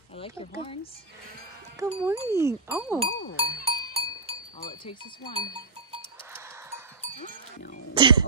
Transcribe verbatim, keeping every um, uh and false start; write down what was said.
I like your horns. Good morning. Oh. Oh. All it takes is one. No.